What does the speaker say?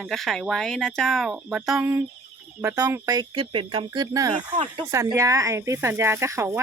ก็ขายไว้นะเจ้า บ่ต้องไปกึ๊ดเป๋นกำกึ๊ดเน่อ สัญญา ไอ้ตี้สัญญากับเขาไว